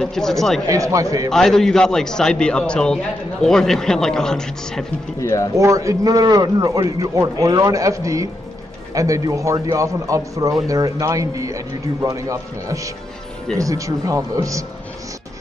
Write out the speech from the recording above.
Because it's like, It's my favorite. Either you got like side B up tilt, or they went like 170. Yeah. Or no, or you're on FD, and they do a hard D off an up throw, and they're at 90, and you do running up smash. Yeah. Because it's true combos.